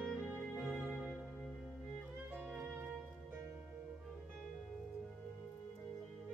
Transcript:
(no speech)